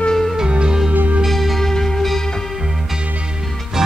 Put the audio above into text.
(no speech)